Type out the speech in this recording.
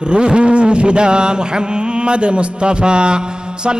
Roohi Fida Muhammad Mustafa.